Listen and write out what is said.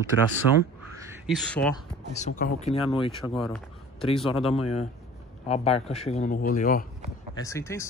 Alteração e só. Esse é um carro que nem à noite agora, ó. 3 horas da manhã. Ó a barca chegando no rolê, ó. Essa é a intenção.